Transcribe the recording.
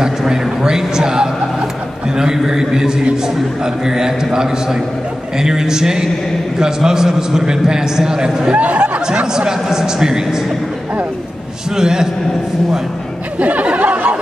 Dr. Raynor, great job. You know you're very busy, you're very active, obviously, and you're in shape because most of us would have been passed out after that. Tell us about this experience. You should have asked me before I did.